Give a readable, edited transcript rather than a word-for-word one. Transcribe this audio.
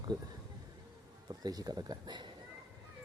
പുറത്തേക്ക് കടക്കാൻ.